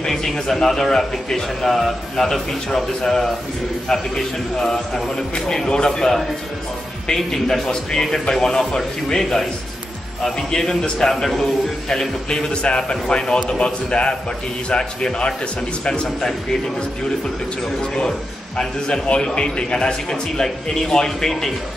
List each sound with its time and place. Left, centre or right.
0.1 s a man's voice: centre
7.7 s a man's voice: centre
11.9 s a man's voice: centre
18.6 s a man's voice: left